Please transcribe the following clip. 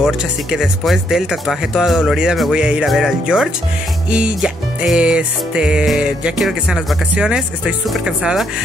Así que después del tatuaje toda dolorida me voy a ir a ver al George. Y ya, ya quiero que sean las vacaciones. Estoy súper cansada.